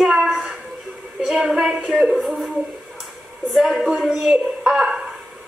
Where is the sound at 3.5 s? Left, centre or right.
Centre.